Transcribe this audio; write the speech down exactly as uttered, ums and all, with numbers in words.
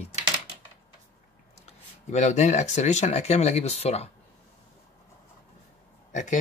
يبقى لو اداني ال acceleration اكامل أجيب السرعة. أكامل.